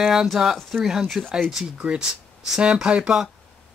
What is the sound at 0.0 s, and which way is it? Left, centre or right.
Speech, centre.